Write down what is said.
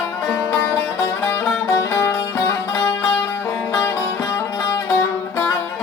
(no speech)